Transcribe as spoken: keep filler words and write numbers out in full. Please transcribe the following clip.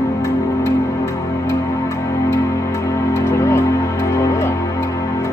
Turn around. Turn around.